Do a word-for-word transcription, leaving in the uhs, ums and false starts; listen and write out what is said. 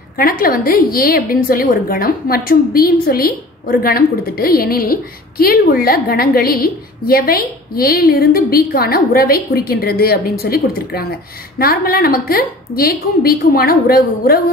கணக்கில் வந்து ஏ அப்படின்னு சொல்லி ஒரு கணம் மற்றும் பின்னு சொல்லி ஒரு கணம் கொடுத்துட்டு, எனில் கீழ் உள்ள கணங்களில் எவை ஏயிலிருந்து பிக்கான உறவை குறிக்கின்றது அப்படின்னு சொல்லி கொடுத்துருக்குறாங்க. நார்மலாக நமக்கு ஏக்கும் பிக்குமான உறவு உறவு.